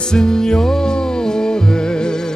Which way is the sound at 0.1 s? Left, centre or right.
Centre.